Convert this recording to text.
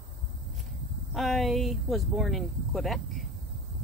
I was born in Quebec.